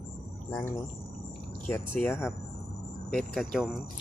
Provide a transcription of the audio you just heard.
หลังนี้เขียดเสียครับ เบ็ดกะจม